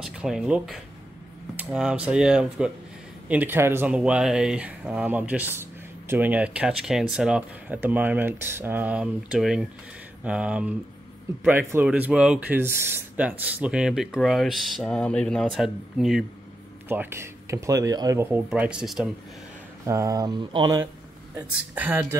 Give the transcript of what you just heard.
Clean look. So yeah, we've got indicators on the way. I'm just doing a Catchcan setup at the moment, doing brake fluid as well, because that's looking a bit gross, even though it's had new, like, completely overhauled brake system on it. It's had